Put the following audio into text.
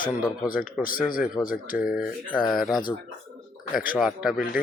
সুন্দর প্রজেক্ট করছে, যে প্রজেক্টে রাজউক 108টা বিল্ডিং।